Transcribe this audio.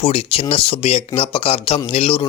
పూడి చిన్న సుబ్బయ్య జ్ఞాపకార్థం నెల్లూరు.